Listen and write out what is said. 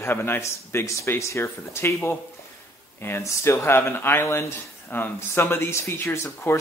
Have a nice big space here for the table and still have an island. Some of these features, of course,